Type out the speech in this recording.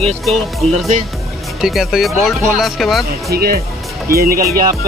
इसको अंदर से, ठीक है। तो ये बोल्ट खोलना है इसके बाद, ठीक है। ये निकल गया आपका।